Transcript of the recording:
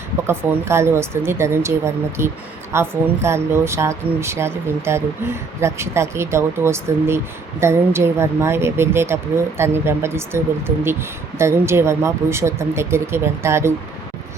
ఒక phone call వస్తుంది ధనుంజయ్ వర్మకి. ఆ ఫోన్ కాల్లో షాకింగ్ విషయాలు వింటారు. రక్షితకి డౌట్ వస్తుంది. ధనుంజయ్ వర్మ వెళ్ళేటప్పుడు తన్ని వెంబడిస్తూ వెళ్తుంది. ధనుంజయ్ వర్మ పురుషోత్తం దగ్గరికి వెళ్తాడు.